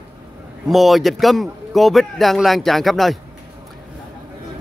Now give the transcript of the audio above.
Mùa dịch cúm Covid đang lan tràn khắp nơi.